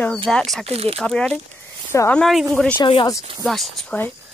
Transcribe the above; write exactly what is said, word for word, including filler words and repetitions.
That because I could get copyrighted. So I'm not even going to show y'all's license plate.